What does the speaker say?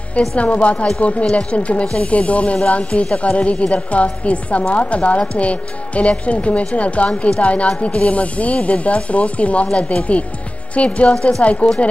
Islamabad high court में election commission के 2 मेंबरान की तकर्रुरी की दरख्वास्त की समाअत। अदालत ने इलेक्शन कमीशन अरकान की तैनाती के लिए मज़ीद 10 रोज़ की मोहलत दे दी। Chief justice high court ने।